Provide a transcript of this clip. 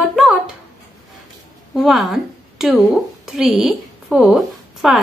Knot. 1, 2, 3, 4, 5.